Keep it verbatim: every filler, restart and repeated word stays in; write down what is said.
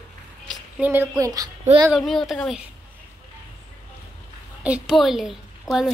Ni me doy cuenta. Voy a dormir otra vez. Spoiler. Cuando